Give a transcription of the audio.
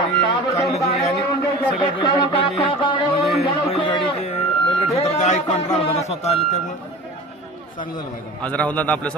चांगले जोडी आणि सगळे बैलगाडी प्रेमी, म्हणजे बैलगाडी क्षेत्राचे आयकॉन राहुल स्वतः आले, त्यामुळे चांगलं झालं मैदान. आज राहुल दादा आपल्या.